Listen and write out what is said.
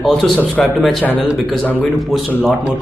Also subscribe to my channel because I'm going to post a lot more